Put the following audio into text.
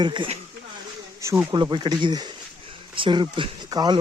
இருக்கு. ஷூக்குள்ளே போய் கடிக்குது. செருப்பு கால்.